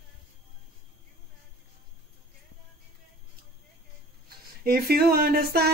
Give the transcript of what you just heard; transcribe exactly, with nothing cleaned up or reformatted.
If you understand.